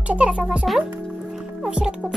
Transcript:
Czy teraz zauważyłam? O, w środku.